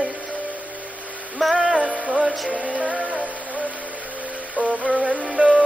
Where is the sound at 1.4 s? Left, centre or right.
Centre.